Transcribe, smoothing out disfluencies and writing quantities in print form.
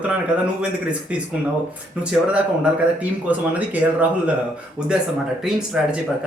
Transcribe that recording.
కదా, నువ్వు ఎందుకు రిస్క్ తీసుకున్నావు, నువ్వు చివరి దాకా ఉండాలి కదా టీం కోసం అన్నది కేఎల్ రాహుల్ ఉద్దేశం అన్నమాట. టీమ్ స్ట్రాటజీ ప్రకారం.